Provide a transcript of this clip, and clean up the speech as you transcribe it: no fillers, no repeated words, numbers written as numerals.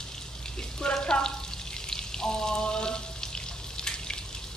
इसको रखा और।